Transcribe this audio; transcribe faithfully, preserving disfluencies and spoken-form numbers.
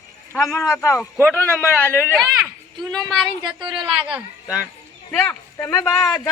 હા, મને બતાવો. ખોટો નંબર આલ્યો લ્યો. ચૂનો મારીને જતો રહ્યો લાગે. તાણ. લ્યો તમે બા.